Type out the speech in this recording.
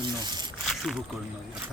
শুভকর্ণ।